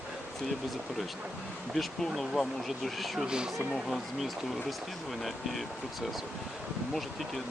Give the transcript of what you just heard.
Це є беззаперечно. Більш повно вам уже щодо самого змісту розслідування і процесу може тільки.